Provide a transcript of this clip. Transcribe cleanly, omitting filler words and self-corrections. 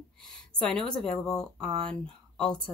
So I know it was available on Ulta.